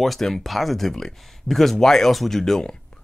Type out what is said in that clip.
them positively, because why else would you do them?